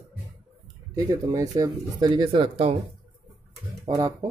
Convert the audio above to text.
ठीक है, तो मैं इसे अब इस तरीके से रखता हूँ और आपको।